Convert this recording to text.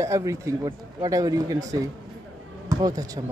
Everything, whatever you can say, बहुत अच्छा।